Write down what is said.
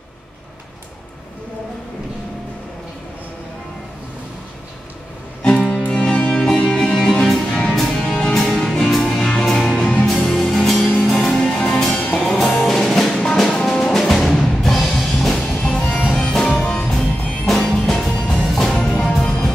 (no speech)